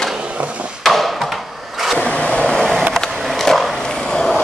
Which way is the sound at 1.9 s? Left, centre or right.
Left.